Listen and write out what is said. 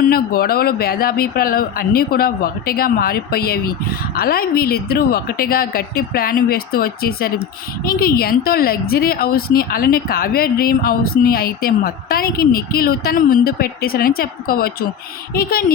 ఉన్న గొడవలు, భేదాభిప్రాయాలు అన్నీ కూడా ఒకటిగా మారిపోయేవి. అలా వీళ్ళిద్దరూ ఒకటిగా గట్టి ప్లాన్ వేస్తూ వచ్చేసారు. ఇంక ఎంతో లగ్జరీ హౌస్ని అలానే కావ్య డ్రీమ్ హౌస్ని అయితే మొత్తానికి నిఖిల్ తన ముందు పెట్టేశారని చెప్పుకోవచ్చు. ఇక.